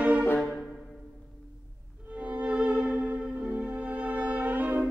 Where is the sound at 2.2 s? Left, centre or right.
Centre.